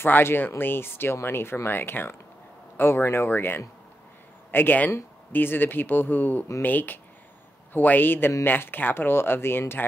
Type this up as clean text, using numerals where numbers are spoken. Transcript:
Fraudulently steal money from my account over and over again. Again, these are the people who make Hawaii the meth capital of the entire